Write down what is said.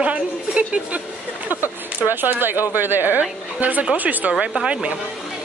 The restaurant's like over there. There's a grocery store right behind me.